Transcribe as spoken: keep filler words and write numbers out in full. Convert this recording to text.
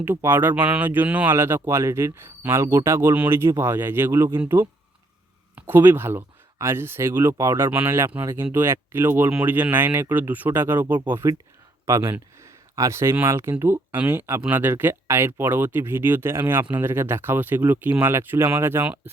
কিন্তু পাউডার বানানোর জন্য আলাদা কোয়ালিটির মাল গোটা গোলমরিচই পাওয়া যায়, যেগুলো কিন্তু খুবই ভালো। আজ সেগুলো পাউডার বানালে আপনারা কিন্তু এক কিলো গোলমরিচের নাই নাই করে দুশো টাকার ওপর প্রফিট পাবেন। আর সেই মাল কিন্তু আমি আপনাদেরকে এর পরবর্তী ভিডিওতে আমি আপনাদেরকে দেখাবো সেগুলো কী মাল। অ্যাকচুয়ালি আমার কাছে।